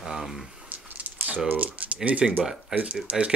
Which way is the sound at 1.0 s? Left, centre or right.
Right.